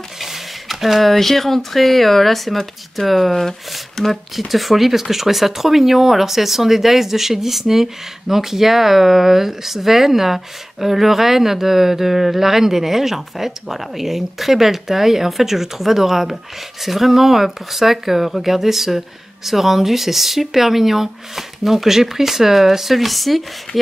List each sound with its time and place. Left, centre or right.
0.2 s speech: centre
23.7 s speech: left